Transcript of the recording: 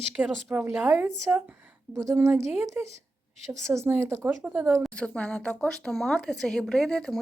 Розправляються. Будемо надіятись, що все з нею також буде добре. Тут в мене також томати, це гібриди, тому.